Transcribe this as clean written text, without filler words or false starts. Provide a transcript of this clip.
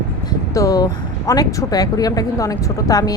তো অনেক ছোট অ্যাকোরিয়ামটা, কিন্তু অনেক ছোট। তো আমি